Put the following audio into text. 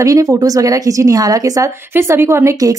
सभी ने फोटोज वगैरह खींची निहारा के साथ। फिर सभी को हमने केक।